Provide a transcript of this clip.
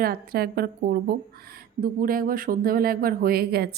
রাত্রে একবার করব, দুপুরে একবার, সন্ধ্যাবেলা একবার হয়ে গেছে।